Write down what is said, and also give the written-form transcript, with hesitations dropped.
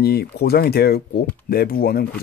고정이 되어 있고 내부 원은 고정.